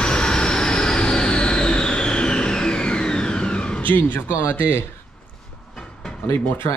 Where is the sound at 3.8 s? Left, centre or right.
Left.